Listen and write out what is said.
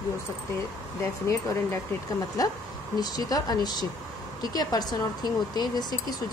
जोड़ सकते हैं। डेफिनेट और इनडेफिनेट का मतलब निश्चित और अनिश्चित, ठीक है। पर्सन और थिंग होते हैं, जैसे कि।